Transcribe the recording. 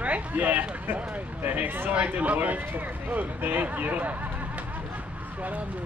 Yeah. Thanks. Sorry it didn't work. Thank you.